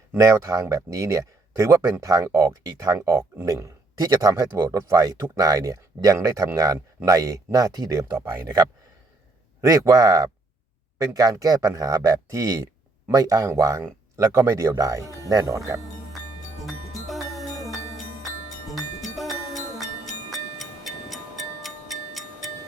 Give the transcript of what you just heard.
แนวทางแบบนี้เนี่ยถือว่าเป็นทางออกอีกทางออกหนึ่ง ที่จะทำให้ตำรวจรถไฟทุกนายเนี่ยยังได้ทำงานในหน้าที่เดิมต่อไปนะครับ เรียกว่า เป็นการแก้ปัญหาแบบที่ไม่อ้างว้างและก็ไม่เดียวดายแน่นอนครับ